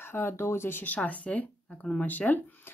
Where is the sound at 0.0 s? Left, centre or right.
Left.